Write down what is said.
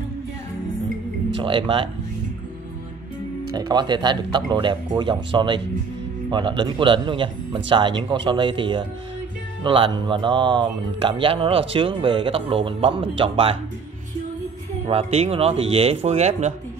Rất là êm ái. Đây, các bác thể thấy được tốc độ đẹp của dòng Sony, gọi là đỉnh của đỉnh luôn nha. Mình xài những con Sony thì nó lành và mình cảm giác nó rất là sướng về cái tốc độ mình bấm mình chọn bài, và tiếng của nó thì dễ phối ghép nữa.